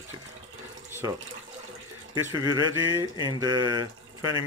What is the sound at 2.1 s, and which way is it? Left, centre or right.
Speech, centre.